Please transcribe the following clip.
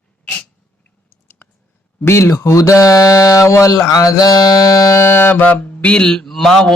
বিল হুদা ওয়াল আযাব বিল।